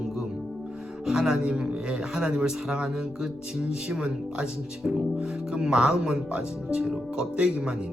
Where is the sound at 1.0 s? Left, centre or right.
Centre.